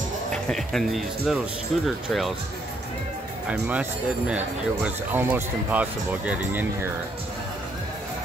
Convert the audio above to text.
And these little scooter trails, I must admit, it was almost impossible getting in here.